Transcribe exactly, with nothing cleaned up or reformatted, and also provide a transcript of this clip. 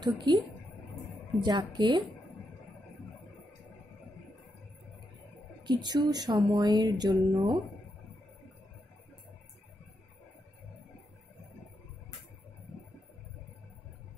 কি? যাকে কিছু সময়ের জন্য।